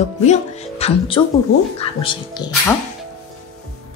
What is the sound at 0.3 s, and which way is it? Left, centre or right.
Speech, left.